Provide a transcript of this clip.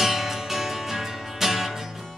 (no speech)